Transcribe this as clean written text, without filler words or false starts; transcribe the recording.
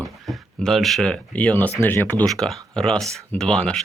Далі є у нас нижня подушка. Раз, два на.